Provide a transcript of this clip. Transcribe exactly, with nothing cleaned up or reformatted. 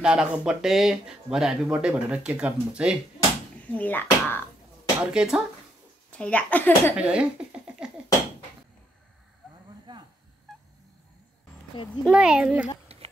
नानाको birthday भरे happy birthday भनेर cake काट्नुपर्छ है। ल। अरू केही छ? छैन। छैन है। म हेर्न।